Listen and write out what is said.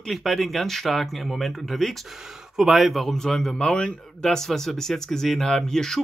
Wirklich bei den ganz Starken im Moment unterwegs. Wobei, warum sollen wir maulen? Das, was wir bis jetzt gesehen haben, hier.